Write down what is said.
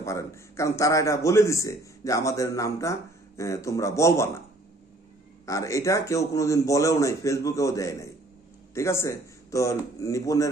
পারেন, কারণ তারা এটা বলে দিছে যে আমাদের নামটা তোমরা বলবা না। আর এটা কেউ কোনোদিন বলেও নাই, ফেসবুকেও দেয় নাই, ঠিক আছে? তো নিপুণের।